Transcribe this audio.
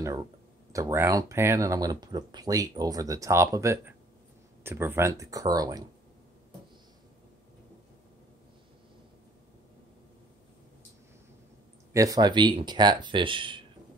In the round pan, and I'm going to put a plate over the top of it to prevent the curling. If I've eaten catfish